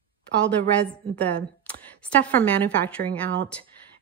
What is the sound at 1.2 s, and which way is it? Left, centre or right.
A woman's voice, centre.